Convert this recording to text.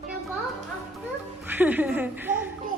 Ya bak attım.